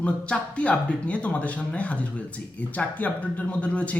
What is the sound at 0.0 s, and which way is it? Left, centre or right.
A man's voice, left.